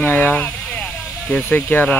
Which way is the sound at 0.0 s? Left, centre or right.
Left.